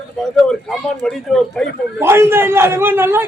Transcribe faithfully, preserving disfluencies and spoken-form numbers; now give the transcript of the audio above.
பக்கத்துல ஒரு கமான் வடிச்சு ஒரு பைப் ஒண்ணு. குழந்தை இல்லாதவங்க நல்லா.